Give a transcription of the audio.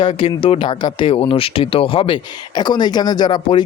কিন্তু ঢাকাতে অনুষ্ঠিত হবে। এখন এইখানে যারা পরীক্ষা